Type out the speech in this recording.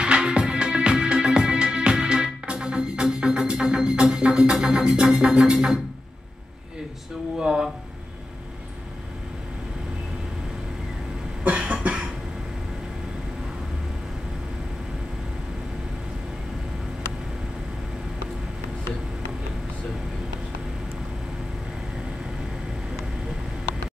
Okay, so.